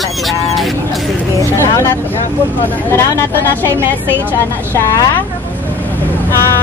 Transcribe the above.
Sige, tanaw na to na siya message ana siya.